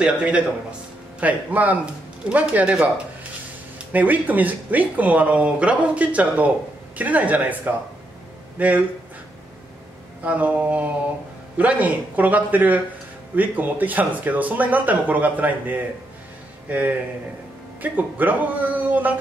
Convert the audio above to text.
やってみたいと思います。はい、まあうまくやれば、ね、ウィックもグラボを切っちゃうと切れないじゃないですか。で、裏に転がってるウィックを持ってきたんですけど、そんなに何体も転がってないんで、結構グラボを何